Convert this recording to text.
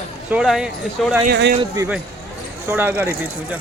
Soda અહીંયા નથી પી ભાઈ, સોડા અગાડી પીશું. ચાલ.